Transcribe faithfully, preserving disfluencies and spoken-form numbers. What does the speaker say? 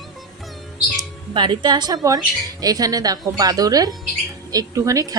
বাড়িতে আসার পর এখানে দেখো বাদরের একটুখানি।